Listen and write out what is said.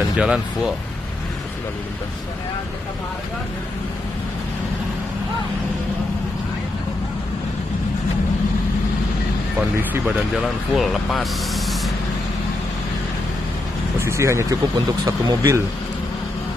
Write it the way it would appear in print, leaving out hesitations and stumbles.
Jalan full. Lalu lintas. Kondisi badan jalan full, lepas. Posisi hanya cukup untuk satu mobil.